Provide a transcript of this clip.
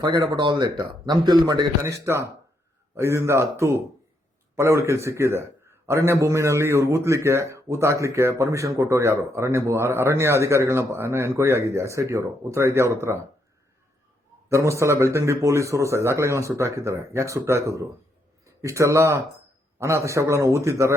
Forget about all that. ನಮ್ಮ ತಿಳಿದ ಮಟ್ಟಿಗೆ ಕನಿಷ್ಠ 5ರಿಂದ 10 ಪಳೆಯುಳಿಕೆಯಲ್ಲಿ ಸಿಕ್ಕಿದೆ. ಅರಣ್ಯ ಭೂಮಿನಲ್ಲಿ ಇವ್ರಿಗೆ ಊತಾಕ್ಲಿಕ್ಕೆ ಪರ್ಮಿಷನ್ ಕೊಟ್ಟವ್ರು ಯಾರು? ಅರಣ್ಯ ಅಧಿಕಾರಿಗಳನ್ನ ಎನ್ಕ್ವೈರಿ ಆಗಿದೆಯಾ? SIT ಅವರು ಉತ್ತರ ಇದೆಯಾ ಅವ್ರ ಹತ್ರ? ಧರ್ಮಸ್ಥಳ, ಬೆಳ್ತಂಗಡಿ ಪೊಲೀಸರು ದಾಖಲೆಗಳನ್ನ ಸುಟ್ಟಾಕಿದ್ದಾರೆ. ಯಾಕೆ ಸುಟ್ಟಾಕಿದ್ರು? ಇಷ್ಟೆಲ್ಲ ಅನಾಥ ಶವಗಳನ್ನು ಊತಿದ್ದಾರೆ.